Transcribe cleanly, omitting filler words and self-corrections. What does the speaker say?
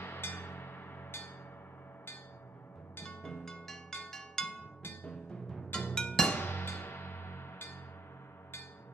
(no speech)